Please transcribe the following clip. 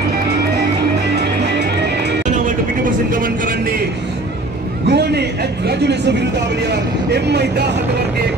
වලට පිටුපසින් ගමන් කරන්නේ ගුවනේ ඇත් රජු ලෙස විරුදාවලිය MI 17 වර්ගයේ.